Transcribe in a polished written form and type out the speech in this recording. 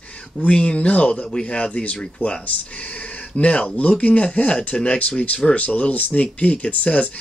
We know that we have these requests. Now, looking ahead to next week's verse, a little sneak peek, it says,